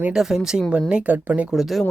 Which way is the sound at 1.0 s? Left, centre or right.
Right.